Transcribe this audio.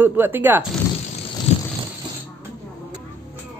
2, 3.